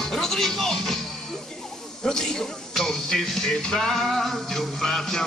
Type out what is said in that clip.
Rodrigo! Rodrigo! Non ti fidare di un frate.